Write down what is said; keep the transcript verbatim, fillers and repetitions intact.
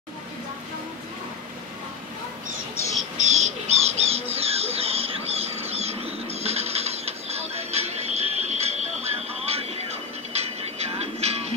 (no speech)